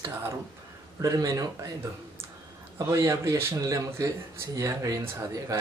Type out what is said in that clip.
സ്റ്റാറും ഇവിടെ ഒരു മെനു ഇതും. അപ്പോൾ ഈ ആപ്ലിക്കേഷനിൽ നമുക്ക് ചെയ്യാൻ കഴിയുന്ന.